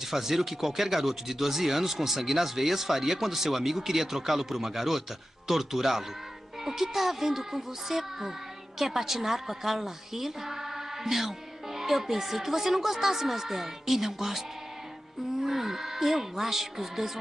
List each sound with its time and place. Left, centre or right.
0.0 s a woman's voice: centre
15.4 s a woman's voice: centre